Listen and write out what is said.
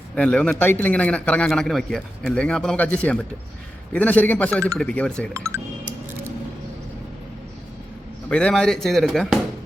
അല്ലേ, ഒന്ന് ടൈറ്റിൽ ഇങ്ങനെ ഇങ്ങനെ കറങ്ങാൻ കണക്കിന് വയ്ക്കുക അല്ലേ, ഇങ്ങനെ. അപ്പോൾ നമുക്ക് അഡ്ജസ്റ്റ് ചെയ്യാൻ പറ്റും. ഇതിനെ ശരിക്കും പശ വെച്ച് പിടിപ്പിക്കുക ഒരു സൈഡ്. അപ്പോൾ ഇതേമാതിരി ചെയ്തെടുക്കുക.